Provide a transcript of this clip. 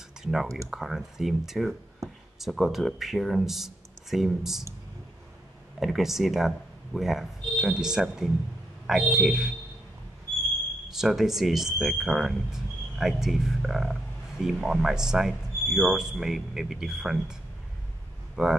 To know your current theme too. So go to Appearance, Themes, and you can see that we have 2017 active. So this is the current active theme on my site. Yours may be different, but